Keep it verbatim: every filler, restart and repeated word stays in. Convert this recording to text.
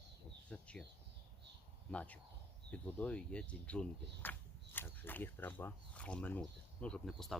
От все чисто. Начебто. Під водою є ці джунглі. Так що їх треба оминути. Ну, щоб не поставити.